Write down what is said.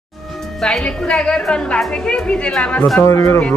भाइले कुरा गरिरहनु भएको थियो कि विजय लामा। ल, तपाईँले मेरो।